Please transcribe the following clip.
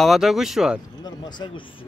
Havada kuş var. Bunlar masa kuşu.